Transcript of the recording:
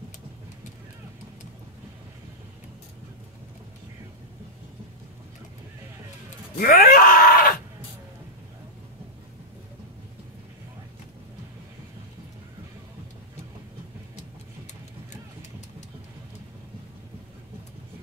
Ah!